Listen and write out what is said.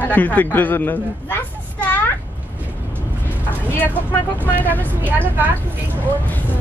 Mit der großen Nase. Was ist da? Ach, hier, guck mal, da müssen wir alle warten wegen uns.